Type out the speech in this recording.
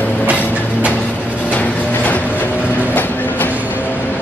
(no speech)